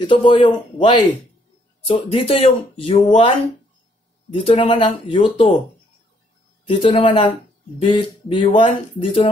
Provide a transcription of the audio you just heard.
Ito po yung Y. So, dito yung U1, dito naman ang U2. Dito naman ang B1, dito naman.